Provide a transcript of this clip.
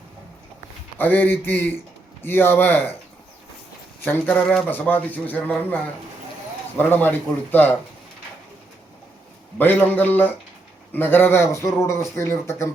ಅದೇ ರೀತಿ ಈ ಯಾವ ಶಂಕರರ ಬಸವಾದಿ ಶಿವಶರಣರನ್ನು ಸ್ಮರಣ ಮಾಡಿಕೊಳ್ಳುತ್ತಾ ಬೈಲಹೊಂಗಲ ನಗರದ ಹೊಸೂರು ರೋಡ್ ರಸ್ತೆಯಲ್ಲಿರ್ತಕ್ಕಂಥ.